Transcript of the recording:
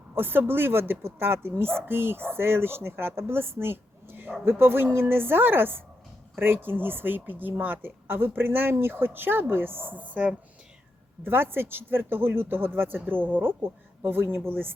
Особливо депутати міських, селищних рад, обласних. Ви повинні не зараз рейтинги свої підіймати, а ви принаймні хоча б з 24 лютого 2022 року повинні були.